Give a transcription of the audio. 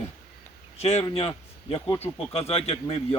Червня я хочу показати, як ми в'яжемо.